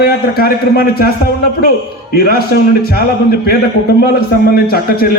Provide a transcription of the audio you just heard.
యాత్ర కార్యక్రమాన్ని చేస్తా ఉన్నప్పుడు ఈ రాష్ట్రం నుండి చాలా మంది పేద కుటుంబాలకు సంబంధించి అక్క చెల్లె.